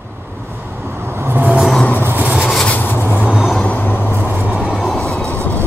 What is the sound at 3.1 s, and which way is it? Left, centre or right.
Vehicle, centre.